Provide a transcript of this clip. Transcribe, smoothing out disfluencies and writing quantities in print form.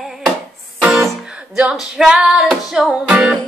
Don't try to show me.